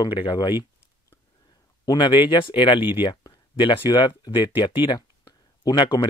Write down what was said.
Congregado ahí. Una de ellas era Lidia, de la ciudad de Tiatira, una